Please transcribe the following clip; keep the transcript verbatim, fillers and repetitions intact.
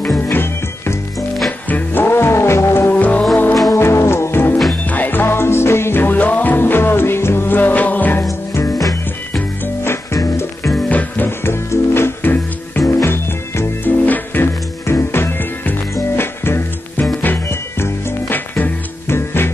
Oh, Rome, I can't stay no longer in Rome.